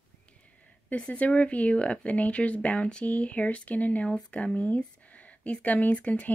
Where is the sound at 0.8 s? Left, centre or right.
Left.